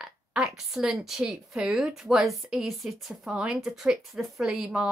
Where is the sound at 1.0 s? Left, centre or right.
Centre.